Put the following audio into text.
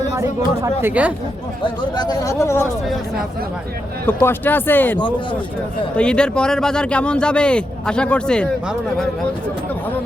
গরুর হাট থেকে খুব কষ্টে আছেন তো? ঈদের পরের বাজার কেমন যাবে আশা করছেন? ভালো না ভাই।